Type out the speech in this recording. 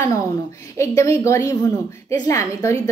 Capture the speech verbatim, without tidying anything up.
नहुनु, एकदमै गरिब हुनु, त्यसलाई हामी दरिद्र।